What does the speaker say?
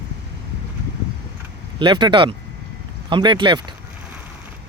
Left turn, complete left.